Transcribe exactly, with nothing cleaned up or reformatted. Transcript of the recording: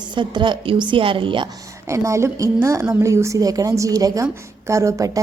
അത്ര യൂസ് ചെയ്യാറില്ല. എന്നാലും ഇന്ന് നമ്മൾ യൂസ് ചെയ്തേക്കണം ജീരകം, കറുവപ്പട്ട.